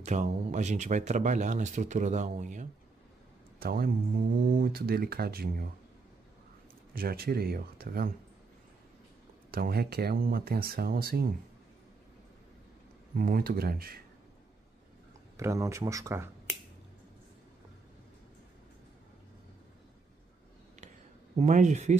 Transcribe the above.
Então, a gente vai trabalhar na estrutura da unha. Então, é muito delicadinho, ó. Já tirei, ó, tá vendo? Então, requer uma atenção, assim, muito grande, pra não te machucar. O mais difícil